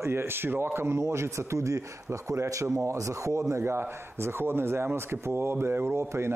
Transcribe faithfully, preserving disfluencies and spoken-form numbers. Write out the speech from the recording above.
Je široka množica tudi, lahko rečemo, zahodnega, zahodne zemeljske polobe Evrope in